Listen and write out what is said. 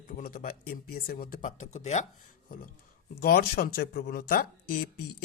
প্রবণতা বা এমপিএস এর মধ্যে পার্থক্য দেয়া হলো। গড় সঞ্চয় প্রবণতা।